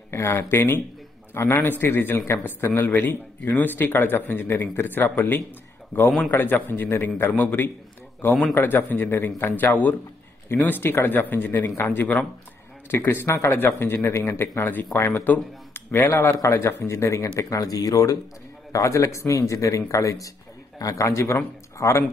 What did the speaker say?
Theni, Anna University Regional Campus Tirunelveli, University College of Engineering Tiruchirappalli, Government College of Engineering Dharmapuri, Government College of Engineering Thanjavur, University College of Engineering Kanchipuram, Sri Krishna College of Engineering and Technology Coimbatore, Velalar College of Engineering and Technology Erode, Rajalakshmi Engineering College Kanchipuram, RM.